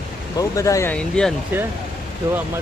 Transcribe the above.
બહુ બધા અહીંયા ઇન્ડિયન છે જોવા મળે.